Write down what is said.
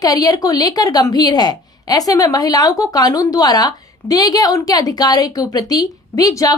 Career को लेकर गंभीर है। ऐसे में महिलाओं को कानून द्वारा दिए गए उनके अधिकारों के प्रति भी।